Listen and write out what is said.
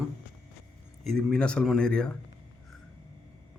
ఇది మీనా సల్మాన్ ఏరియా.